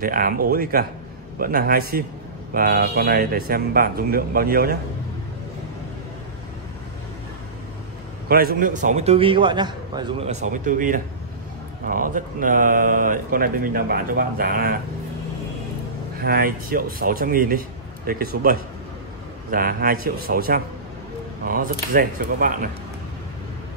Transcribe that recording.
Thấy ám ố gì cả, vẫn là hai sim. Và con này để xem bản dung lượng bao nhiêu nhé. Con này dung lượng 64 GB các bạn nhé. Con này dung lượng là 64 GB này. Đó, rất con này bên mình đang bán cho bạn giá là 2.600.000 đi. Đây cái số 7, giá 2.600.000. Đó, rất rẻ cho các bạn này.